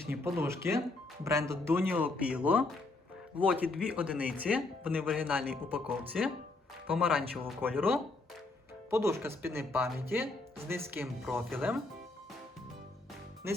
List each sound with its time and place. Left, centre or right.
0.1 s speech: centre
13.4 s speech: centre